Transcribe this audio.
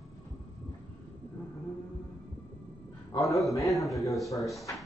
Oh no, the Manhunter goes first.